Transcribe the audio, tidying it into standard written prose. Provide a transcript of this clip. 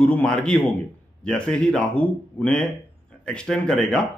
गुरु मार्गी होंगे, जैसे ही राहु उन्हें एक्सटेंड करेगा।